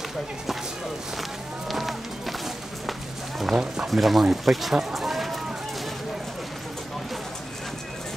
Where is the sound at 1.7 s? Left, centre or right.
Centre.